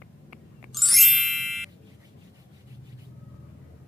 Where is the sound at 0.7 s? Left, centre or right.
Centre.